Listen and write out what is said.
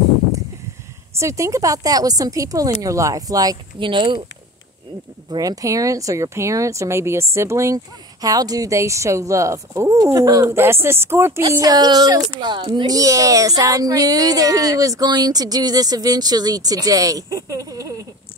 So think about that with some people in your life, like, you know, grandparents or your parents or maybe a sibling. How do they show love? Ooh, that's a Scorpio. That's how he shows love. Yes, I knew that he was going to do this eventually today.